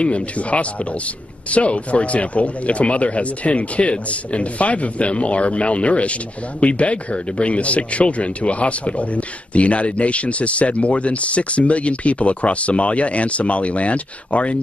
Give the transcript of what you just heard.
Them to hospitals. So, for example, if a mother has 10 kids and 5 of them are malnourished, we beg her to bring the sick children to a hospital. The United Nations has said more than 6 million people across Somalia and Somaliland are in